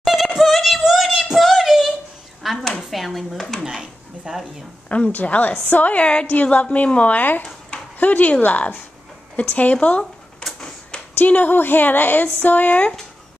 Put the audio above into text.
Putty, woody, putty. I'm going to family movie night without you. I'm jealous. Sawyer, do you love me more? Who do you love? The table? Do you know who Hannah is, Sawyer?